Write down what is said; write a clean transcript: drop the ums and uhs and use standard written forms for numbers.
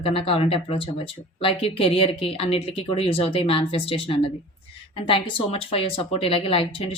ఎవరికన్నా కావాలంటే అప్రోచ్ అవ్వచ్చు. లైక్ ఈ కెరియర్కి అన్నిటికీ కూడా యూజ్ అవుతాయి మేనిఫెస్టేషన్ అన్నది. And thank you so much for your support. ఇలాగే లైక్ చేయండి.